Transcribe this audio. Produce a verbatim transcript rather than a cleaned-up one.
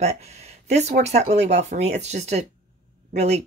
But this works out really well for me. It's just a really